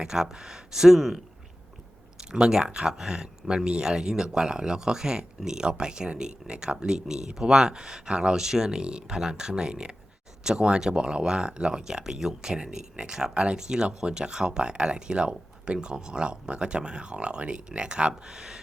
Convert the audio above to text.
นะครับ ซึ่ง บางอย่างครับหากมันมีอะไรที่เหนือกว่าเราเราก็แค่หนีออกไปแค่นั้นเองนะครับหลีกหนีเพราะว่าหากเราเชื่อในพลังข้างในเนี่ย จักรวาลจะบอกเราว่าเราอย่าไปยุ่งแค่นั้นเองนะครับ อะไรที่เราควรจะเข้าไปอะไรที่เราเป็นของของเรา มันก็จะมาหาของเราเองนะครับ